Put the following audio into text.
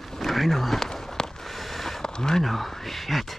I know. I know. Shit.